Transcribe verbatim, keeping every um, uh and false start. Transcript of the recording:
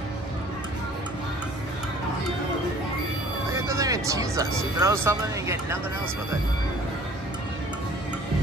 Like, it doesn't even tease us. You throw something and you get nothing else with it.